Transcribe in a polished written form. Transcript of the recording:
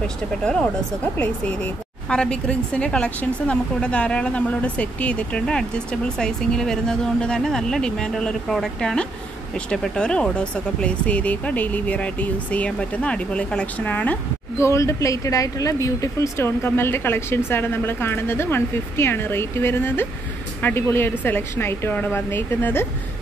ഇഷ്ടപ്പെട്ടവർ ഓർഡേഴ്സൊക്കെ place ചെയ്തേക്കുക. Arabic റിങ്സിന്റെ collections നമുക്കിവിടെ ധാരാളം നമ്മളോട് സെറ്റ് ചെയ്തിട്ടുണ്ട്. അഡ്ജസ്റ്റബിൾ സൈസിങ്ങിൽ വരുന്നത് കൊണ്ട് തന്നെ നല്ല ഡിമാൻഡുള്ളൊരു പ്രോഡക്റ്റാണ്. ഇഷ്ടപ്പെട്ടവർ ഓർഡേഴ്സൊക്കെ പ്ലേസ് ചെയ്തേക്കുക. ഡെയിലി വെയർ ആയിട്ട് യൂസ് ചെയ്യാൻ പറ്റുന്ന അടിപൊളി കളക്ഷനാണ്. ഗോൾഡ് പ്ലേറ്റഡ് ആയിട്ടുള്ള ബ്യൂട്ടിഫുൾ സ്റ്റോൺ കമ്മലിന്റെ കളക്ഷൻസാണ് നമ്മൾ കാണുന്നത്. 150 ആണ് റേറ്റ് വരുന്നത്. അടിപൊളിയായൊരു സെലക്ഷൻ ഐറ്റമാണ് വന്നേക്കുന്നത്.